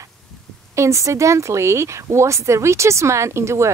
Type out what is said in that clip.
Incidentally, was the richest man in the world.